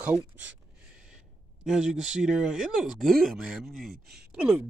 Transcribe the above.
coats. As you can see there, it looks good, man. It looks